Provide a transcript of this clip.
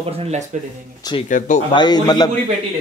2% less पे दे देंगे। ठीक है, तो भाई मतलब पूरी पेटी।